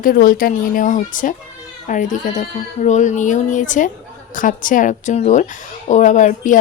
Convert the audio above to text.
রোলটা নিয়ে নেওয়া হচ্ছে। আর এদিকে দেখো রোল নিয়েও নিয়েছে, খাচ্ছে আর একজন রোল। ওর আবার পেঁয়াজ।